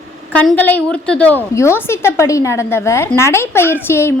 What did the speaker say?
கண்களை உறுத்துதோ? யோசித்தபடி நடந்தவர் நடைப்பயிற்சியை.